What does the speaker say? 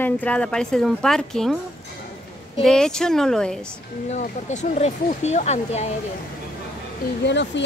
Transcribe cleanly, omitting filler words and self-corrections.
Entrada parece de un parking. De hecho, no lo es. No, porque es un refugio antiaéreo. Y yo lo fui.